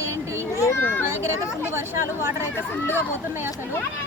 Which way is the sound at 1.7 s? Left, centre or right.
Right.